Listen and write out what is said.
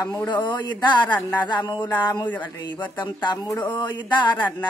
తమ్ముడో ఇద్దరన్నదములాము పోతాం తమ్ముడో ఇద్దరన్న.